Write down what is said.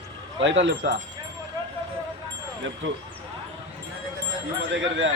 రైటా లెఫ్టా? లెఫ్ట్. ఈ దగ్గర.